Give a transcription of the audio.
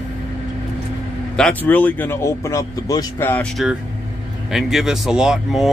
That's really going to open up the bush pasture and give us a lot more.